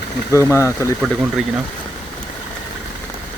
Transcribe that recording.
வேகமாக தொழிற்பட்டு கொண்டிருக்கணும்.